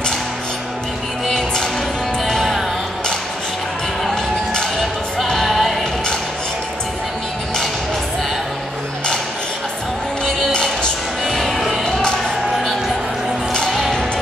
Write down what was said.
Baby, they tumbling down, and they didn't even put up a fight. They didn't even make a sound. I found a way to let you in, but I never really had.